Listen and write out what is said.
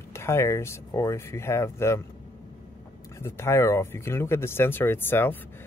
Tires, or if you have the tire off, you can look at the sensor itself.